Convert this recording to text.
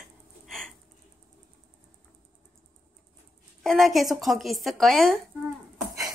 해나 계속 거기 있을 거야? 응.